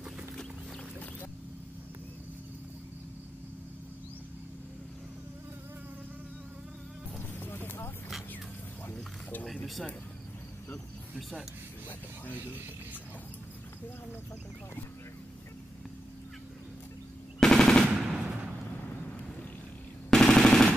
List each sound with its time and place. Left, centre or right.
7.3 s a sound: left
17.4 s machine gun: centre
20.1 s machine gun: centre